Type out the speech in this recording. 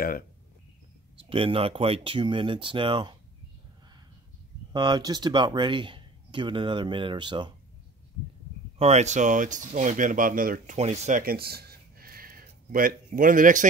At it. It's been not quite 2 minutes now. Just about ready. Give it another minute or so. All right, so it's only been about another 20 seconds. But one of the next things